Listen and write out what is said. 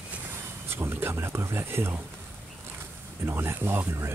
It's going to be coming up over that hill and on that logging road.